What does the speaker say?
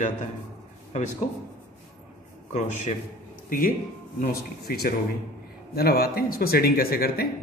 जाता है। अब इसको क्रॉस शेप, तो ये नोज की फीचर हो गई। Then अब आते हैं इसको सेटिंग कैसे करते हैं।